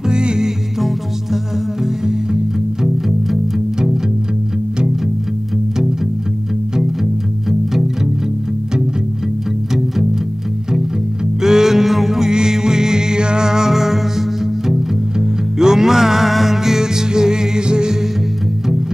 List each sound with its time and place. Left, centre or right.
0.1 s music: right
0.7 s music: centre
11.4 s music: centre